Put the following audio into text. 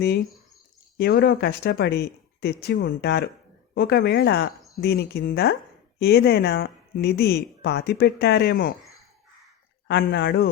ఎవరో కష్టపడి తెచ్చి ఉంటారు. ఒకవేళ దీని కింద ఏదైనా నిధి పాతిపెట్టారేమో అన్నాడు.